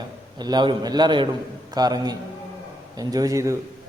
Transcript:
എല്ലാവരും എല്ലാ റൈഡും കറങ്ങി എൻജോയ് ചെയ്ത്.